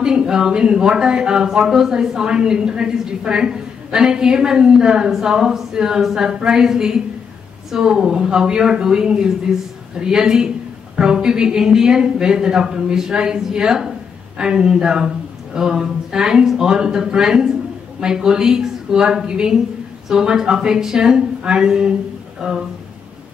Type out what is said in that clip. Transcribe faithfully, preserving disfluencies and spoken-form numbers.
Thing, I mean, what I uh, photos I saw in internet is different. When I came and uh, saw uh, surprisingly, so how you are doing is this really proud to be Indian, where the Doctor Mishra is here, and uh, um, thanks all the friends, my colleagues who are giving so much affection and uh,